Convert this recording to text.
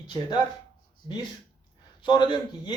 2 eder? 1. Sonra diyorum ki